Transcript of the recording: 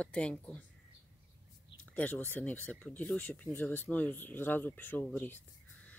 Багатенько. Теж восени все поділю, щоб він вже весною зразу пішов в ріст.